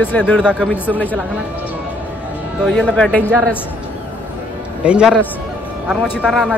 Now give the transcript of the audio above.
ᱞᱮ ᱫᱟᱹᱲ ᱫᱟ, ᱠᱟᱹᱢᱤ ᱫᱤᱥᱚᱢ ᱞᱮ ᱪᱟᱞᱟᱜ ᱠᱟᱱᱟ᱾ ᱛᱚ ᱧᱮᱞ ᱯᱮ, ᱰᱮᱧᱡᱟᱨᱟᱥ, ᱰᱮᱧᱡᱟᱨᱟᱥ᱾ ᱟᱨ ᱱᱚᱣᱟ ᱪᱮᱛᱟᱱ ᱨᱮᱱᱟᱜ।